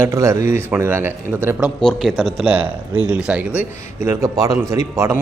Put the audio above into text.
தேட்டரில் ரிலீஸ் பண்ணிடுறாங்க. இந்த திரைப்படம் 4K தரத்தில் ரீ ரிலீஸ் ஆகிக்குது. இதில் இருக்க பாடலும் சரி, படமும்.